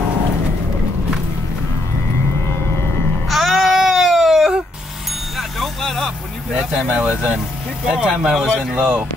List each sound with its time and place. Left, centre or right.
3.3 s a sound: centre
5.6 s vehicle: centre
6.9 s speech: right
7.3 s speech: centre